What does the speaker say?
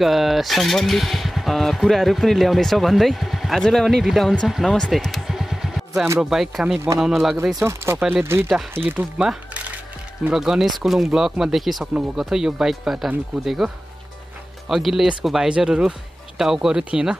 सम्बन्धित कुराहरू पनि ल्याउनेछौँ भन्दै आजलाई पनि बिदा हुन्छ। नमस्ते। हाम्रो बाइक हामी बनाउन लाग्दैछौँ। तपाईँले दुईवटा युट्युबमा हाम्रो गणेश कुलुङ ब्लगमा देखिसक्नुभएको थियो यो बाइकबाट हामी कुदेको। अघिल्लो यसको भाइजरहरू टाउकोहरू थिएन।